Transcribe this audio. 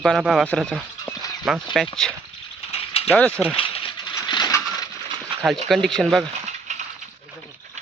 पाना पहा वासराचा मागचा पॅच. जाऊ दे सर. खालची कंडिशन बघा.